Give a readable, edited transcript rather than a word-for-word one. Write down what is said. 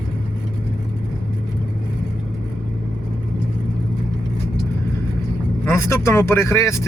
На наступному перехресті.